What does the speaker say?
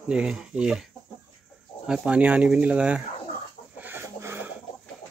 देखें ये पानी हानि भी नहीं लगाया।